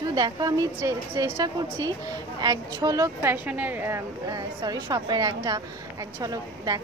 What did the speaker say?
দেখো, আমি চেষ্টা করছি এক ঝলক ফ্যাশনের, সরি, শপের একটা এক ঝলক।